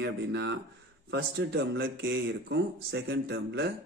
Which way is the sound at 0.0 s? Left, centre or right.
Right.